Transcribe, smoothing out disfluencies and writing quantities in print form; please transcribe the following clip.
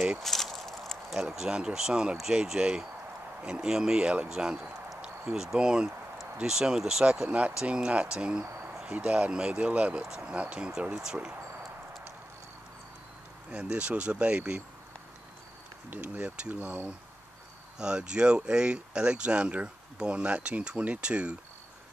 Alexander, son of J.J. and M.E. Alexander. He was born December the 2nd, 1919. He died May the 11th, 1933. And this was a baby. He didn't live too long. Joe A. Alexander, born 1922.